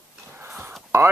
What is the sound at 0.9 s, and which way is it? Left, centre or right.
Speech, right.